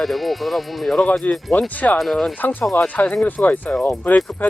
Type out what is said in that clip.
되고, 그러다 보면 여러 가지 원치 않은 상처가 차에 생길 수가 있어요. 브레이크 패드.